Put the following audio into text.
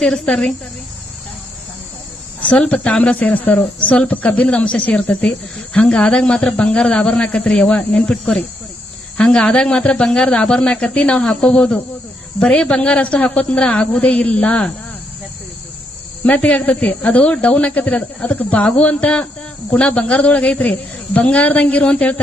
ಸೇರಿಸ್ತಾರ್ರಿ? ಸ್ವಲ್ಪ ತಾಮ್ರ ಸೇರಿಸ್ತಾರೋ, ಸ್ವಲ್ಪ ಕಬ್ಬಿಣದ ಅಂಶ ಸೇರ್ತತಿ. ಹಂಗ ಆದಾಗ ಮಾತ್ರ ಬಂಗಾರದ ಆಭರಣ ಆಕತ್ರಿ ಯವ್ವ, ನೆನ್ಪಿಟ್ಕೋರಿ. ಹಂಗ ಆದಾಗ ಮಾತ್ರ ಬಂಗಾರದ ಆಭರಣ ಆಕತಿ, ನಾವ್ ಹಾಕೋಬಹುದು. ಬರೇ ಬಂಗಾರ ಅಷ್ಟ ಹಾಕೋತಂದ್ರ ಆಗುದೇ ಇಲ್ಲ, ಮೆತ್ತಗೆ ಆಗ್ತತಿ, ಅದು ಡೌನ್ ಆಕತ್ರಿ. ಅದಕ್ ಬಾಗುವಂತ ಗುಣ ಬಂಗಾರದೊಳಗ ಐತ್ರಿ. ಬಂಗಾರದಂಗಿರು ಅಂತ ಹೇಳ್ತಾರೆ.